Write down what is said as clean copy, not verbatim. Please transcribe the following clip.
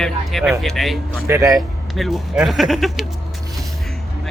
แค่ไปเพจไหน เพจใด ไม่รู้